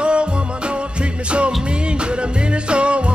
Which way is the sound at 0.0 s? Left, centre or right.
Right.